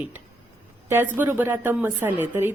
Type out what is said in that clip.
त्याचबरोबर आता मसाले, तर.